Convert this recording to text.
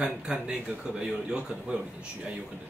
看看那个课表有可能会有连续，哎，有可能。